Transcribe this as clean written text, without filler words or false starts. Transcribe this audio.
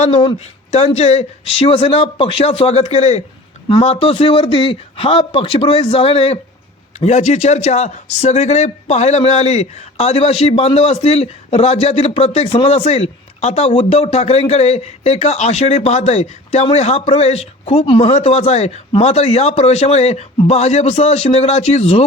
बांधून त्यांचे शिवसेना पक्षात स्वागत केले. मातोश्रीवरती हा पक्षप्रवेश झाल्याने याची चर्चा सगळीकडे पाहायला मिळाली. आदिवासी बांधव असतील, राज्यातील प्रत्येक समाज असेल, आता उद्धव ठाकरेंकडे एका आशेने पाहत आहे. त्यामुळे हा प्रवेश खूप महत्त्वाचा आहे. मात्र या प्रवेशामुळे भाजपसह शिंदेगटाची झोप.